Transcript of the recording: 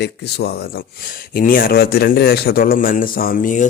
സ്വാഗതം. ഇനി 62 ലക്ഷത്തോളം വരുന്ന സാമൂഹിക.